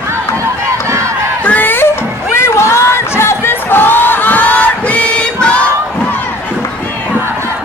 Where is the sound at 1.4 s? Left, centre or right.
Left.